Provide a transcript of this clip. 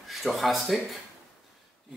Stochastik. Die